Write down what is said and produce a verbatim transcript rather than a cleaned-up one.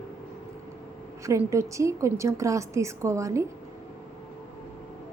Front వచ్చి కొంచెం cross తీసుకోవాలి.